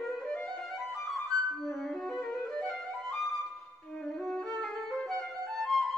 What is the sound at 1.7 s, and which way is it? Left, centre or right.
Music, centre.